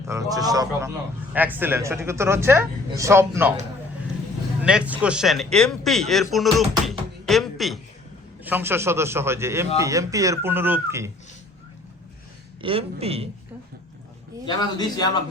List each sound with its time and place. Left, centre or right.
0.1 s speech: centre
4.6 s a man's voice: centre
12.6 s speech: right
14.4 s a man's voice: centre